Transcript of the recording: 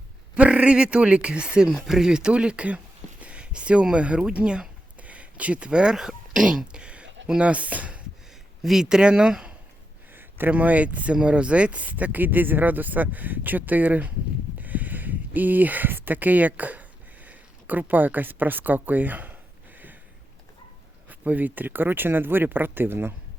Привітуліки всім, привітуліки. 7 грудня, четверг. У нас вітряно. Тримається морозець такий десь градуса 4. І таке, як крупа якась проскакує в повітрі. Коротше, на дворі противно.